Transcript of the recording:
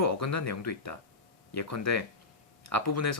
어긋난 내용도 있다. 예컨대 앞부분에서.